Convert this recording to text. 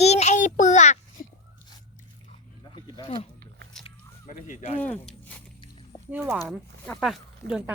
กินไอ้เปลือก ได้กินได้ ไม่ได้ฉีดยา อืม นี่หวานอ่ะไปเดินตาม